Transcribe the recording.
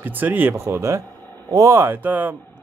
Пиццерия, походу, да? О, это...